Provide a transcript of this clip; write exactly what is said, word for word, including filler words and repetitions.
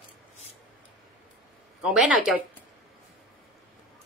Còn bé nào chào.